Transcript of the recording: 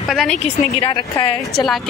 पता नहीं किसने गिरा रखा है, चला के।